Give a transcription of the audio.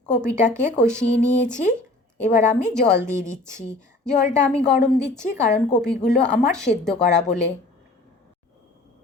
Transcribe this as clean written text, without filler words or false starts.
কপিটাকে কষিয়ে নিয়েছি। এবার আমি জল দিয়ে দিচ্ছি। জলটা আমি গরম দিচ্ছি, কারণ কপিগুলো আমার সেদ্ধ করা বলে।